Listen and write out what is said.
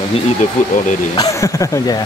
He eat the food already. Yeah.